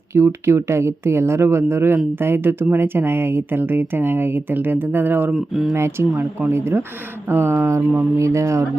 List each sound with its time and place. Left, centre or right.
0.1 s speech: right
5.3 s speech: centre
5.7 s speech: right